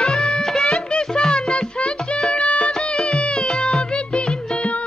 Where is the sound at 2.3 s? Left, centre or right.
Left.